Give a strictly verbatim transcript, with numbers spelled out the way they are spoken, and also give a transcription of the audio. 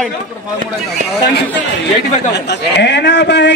ఎనభై.